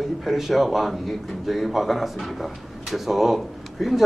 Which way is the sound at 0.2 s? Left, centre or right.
Centre.